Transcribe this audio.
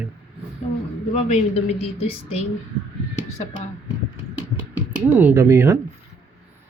Yung, di ba may dumi dito, stain? Sa pa. Damihan.